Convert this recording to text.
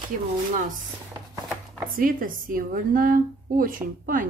Схема у нас цветосимвольная, очень понятная.